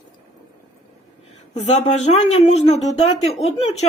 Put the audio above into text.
За бажанням можна додати одну